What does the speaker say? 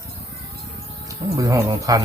มันเป็นห้องของคัน